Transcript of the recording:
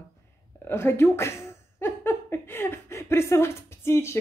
гадюк присылать птичек.